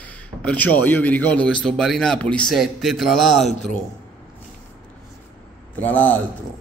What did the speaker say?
Perciò io vi ricordo questo Bari-Napoli 7, tra l'altro.